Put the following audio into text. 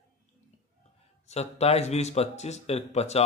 27 20 25 1 50।